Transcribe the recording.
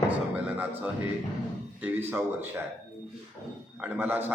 संमेलनाचं हे 23वं वर्ष आहे आणि मला.